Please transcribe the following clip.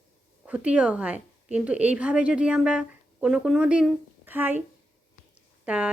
ক্ষতিও হয়। কিন্তু এইভাবে যদি আমরা কোনো কোনো দিন খাই তা।